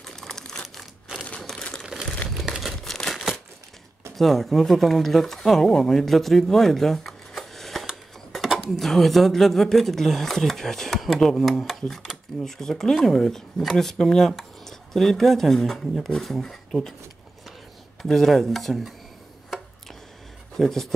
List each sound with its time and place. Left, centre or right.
0.0 s crumpling: centre
1.1 s typewriter: centre
1.8 s a sound: centre
2.3 s crumpling: centre
4.2 s speech: centre
7.8 s a sound: centre
8.5 s speech: centre
18.0 s speech: centre
20.5 s speech: centre